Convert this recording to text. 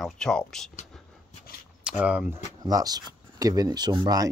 Tops, and that's giving it some right